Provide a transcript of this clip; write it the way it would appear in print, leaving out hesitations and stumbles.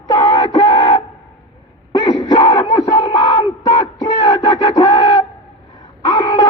হয়েছে, বিশ্বের মুসলমান তাকিয়ে দেখেছে। আমরা।